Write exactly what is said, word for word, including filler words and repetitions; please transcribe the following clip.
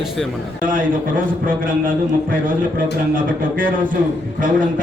ఇది ఒక రోజు ప్రోగ్రాం కాదు, ముప్పై రోజుల ప్రోగ్రాం కాబట్టి ఒకే రోజు క్రౌడ్ అంతా.